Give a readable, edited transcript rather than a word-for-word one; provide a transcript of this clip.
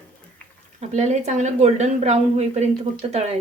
आपल्याला हे चांगलं गोल्डन ब्राऊन होईपर्यंत फक्त तळायचं.